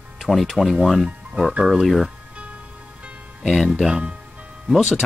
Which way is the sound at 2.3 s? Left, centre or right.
Right.